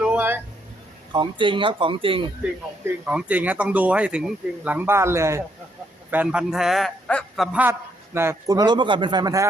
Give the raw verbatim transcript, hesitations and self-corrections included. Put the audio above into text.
รู้ไหม ของจริงครับของจริง จริงของจริง ของจริงครับต้องดูให้ถึงหลังบ้านเลย แฟนพันธ์แท้เอ๊ะสัมภาษณ์นะคุณมารู้เมื่อก่อนเป็นแฟนพันธ์แท้